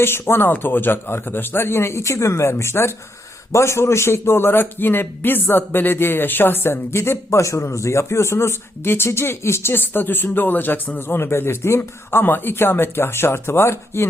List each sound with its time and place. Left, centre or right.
0.0 s a man's voice: left